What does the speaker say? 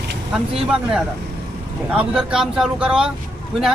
आमची ही मागणी आहे. आता अगोदर काम चालू करावा. पुण्या.